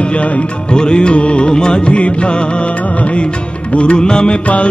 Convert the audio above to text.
যাই। ওরে ও মাঝি ভাই, গুরু নামে পাল।